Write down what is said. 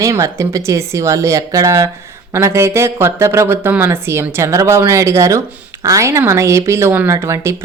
వర్తింపచేసి వాళ్ళు ఎక్కడ మనకైతే కొత్త ప్రభుత్వం మన సీఎం చంద్రబాబు నాయుడు గారు ఆయన మన ఏపీలో ఉన్నటువంటి.